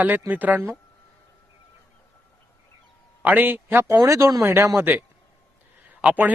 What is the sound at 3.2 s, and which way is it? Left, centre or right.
Speech, right.